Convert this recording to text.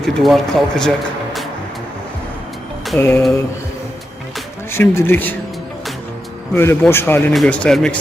Duvar kalkacak. Şimdilik böyle boş halini göstermek.